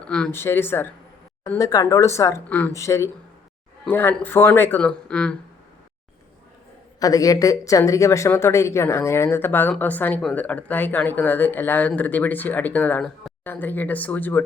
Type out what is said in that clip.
ശരി സാർ. അന്ന് കണ്ടോളൂ സാർ. ശരി, ഞാൻ ഫോൺ വെക്കുന്നു. അത് കേട്ട് ചന്ദ്രിക വിഷമത്തോടെ ഇരിക്കുകയാണ്. അങ്ങനെയാണ് ഇന്നത്തെ ഭാഗം അവസാനിക്കുന്നത്. അടുത്തതായി കാണിക്കുന്നത് എല്ലാവരും ധൃതി പിടിച്ച് അടിക്കുന്നതാണ്. ചന്ദ്രികയുടെ സൂചി പൊട്ടി.